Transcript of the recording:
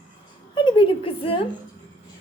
Hani benim kızım?